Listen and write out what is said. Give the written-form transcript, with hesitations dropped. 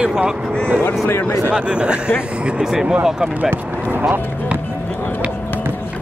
One player made it. He said Mohawk coming back. Huh?